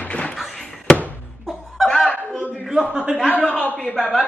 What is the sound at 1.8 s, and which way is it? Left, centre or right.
Snicker, centre.